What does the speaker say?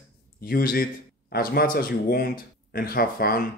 Use it as much as you want and have fun.